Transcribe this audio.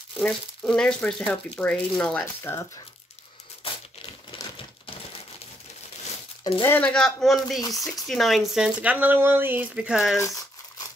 And they're supposed to help you braid and all that stuff. And then I got one of these, 69 cents. I got another one of these because